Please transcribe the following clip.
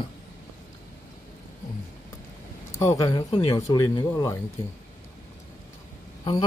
เข้ากันข้าวเหนียวสุรินทร์นี่ก็อร่อยจริงๆทั้ง